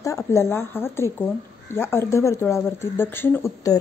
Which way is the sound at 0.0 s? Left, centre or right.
Centre.